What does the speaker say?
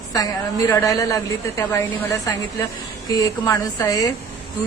मी रडायला लागली तर त्या बाईने मला सांगितलं की एक माणूस आहे, तू.